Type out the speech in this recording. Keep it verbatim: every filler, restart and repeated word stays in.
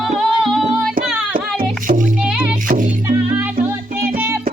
না রে শুনেছি নারদের।